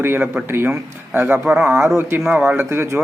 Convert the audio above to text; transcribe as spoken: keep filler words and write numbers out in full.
பற்றியும், அதுக்கப்புறம் ஆரோக்கியமாக வாழ்றதுக்கு ஜோ.